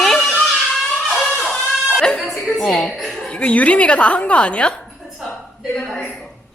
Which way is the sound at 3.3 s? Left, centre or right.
Left.